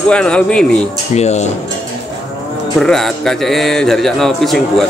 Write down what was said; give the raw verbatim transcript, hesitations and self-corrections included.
Bukan alumini. Iya. Berat kacake jare Cak Nopi sing buat.